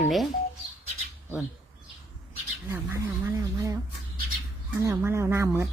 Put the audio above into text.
เด้ มาแล้ว มาแล้ว มาแล้ว มาแล้ว มาแล้ว มาแล้ว น้ำหมด